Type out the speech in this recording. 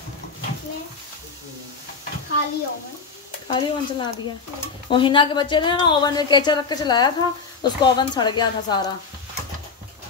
खाली ओवन। खाली ओवन चला दिया। वो हिना के बच्चे ने ना ओवन में केचप रख के चलाया था, उसको ओवन सड़ गया था सारा।